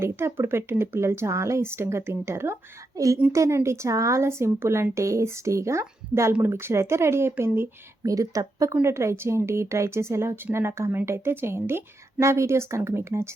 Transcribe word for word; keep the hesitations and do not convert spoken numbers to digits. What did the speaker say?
అడిగితే అప్పుడు పెట్టండి, పిల్లలు చాలా ఇష్టంగా తింటారు. ఇంతేనండి, చాలా సింపుల్ అండ్ టేస్టీగా దాల్ముడి మిక్చర్ అయితే రెడీ అయిపోయింది. మీరు తప్పకుండా ట్రై చేయండి. ట్రై చేసి ఎలా వచ్చిందో నాకు కామెంట్ అయితే చేయండి. నా వీడియోస్ కనుక మీకు నచ్చితే.